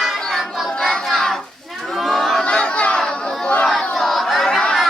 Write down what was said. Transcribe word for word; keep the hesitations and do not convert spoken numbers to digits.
Sambuddhassa. Namo tassa bhagavato.